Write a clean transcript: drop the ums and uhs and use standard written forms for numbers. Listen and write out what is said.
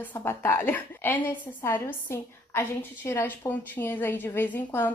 Essa batalha. É necessário sim a gente tirar as pontinhas aí de vez em quando.